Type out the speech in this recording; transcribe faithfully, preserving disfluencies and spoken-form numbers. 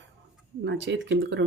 నా చేతికి ఎందుకు.